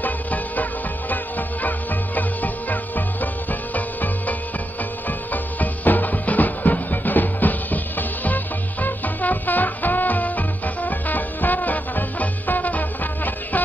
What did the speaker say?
(no speech)